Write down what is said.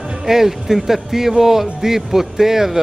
È il tentativo di poter